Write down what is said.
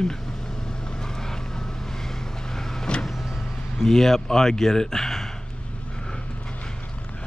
Yep, I get it.